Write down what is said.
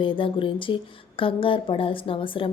వేద గురించి కంగారు పడాల్సిన అవసరం.